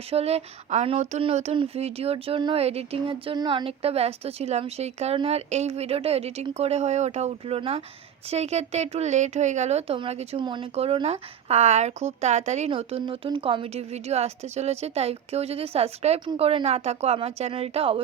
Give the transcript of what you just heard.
আসলে নতুন নতুন ভিডিওর জন্য, এডিটিংয়ের জন্য অনেকটা ব্যস্ত ছিলাম, সেই কারণে আর এই ভিডিওটা এডিটিং করে হয়ে ওঠা উঠলো না, সেই ক্ষেত্রে একটু লেট হয়ে গেল। তোমরা কিছু মনে করো না। আর খুব তাড়াতাড়ি নতুন নতুন কমেডি ভিডিও আসতে চলেছে, তাই কেউ যদি সাবস্ক্রাইব করে না থাকো আমার চ্যানেলটা।